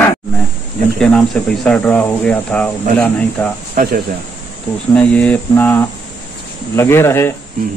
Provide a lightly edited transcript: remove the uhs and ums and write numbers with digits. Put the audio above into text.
मैं जिनके नाम से पैसा ड्रा हो गया था वो मिला नहीं था। अच्छा। तो उसमें ये अपना लगे रहे।